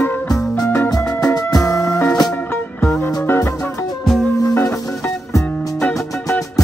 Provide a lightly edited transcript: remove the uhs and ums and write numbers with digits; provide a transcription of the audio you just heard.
(no speech)